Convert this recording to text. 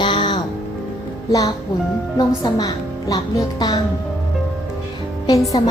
9 ลาหุนลงสมัครรับเลือกตั้ง เป็นส